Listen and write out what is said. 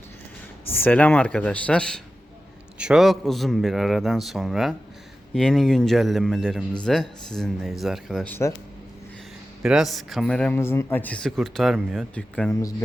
Selam arkadaşlar. Çok uzun bir aradan sonra yeni güncellemelerimizle sizinleyiz arkadaşlar. Biraz kameramızın açısı kurtarmıyor. Dükkanımız.